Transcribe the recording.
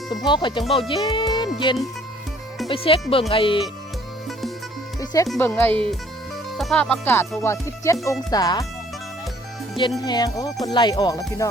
สมพ่อข่อยจังเว้าเย็นเย็น ไปเช็คเบิ่งไอ้สภาพอากาศ เพราะว่า 17 องศา เย็นแฮง โอ้ เพิ่นไล่ออกแล้วพี่น้อง